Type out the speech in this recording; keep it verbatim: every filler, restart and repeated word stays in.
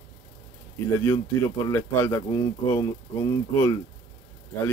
Y le dio un tiro por la espalda con un, con, con un col.